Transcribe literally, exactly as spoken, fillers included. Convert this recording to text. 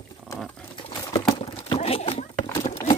Đó.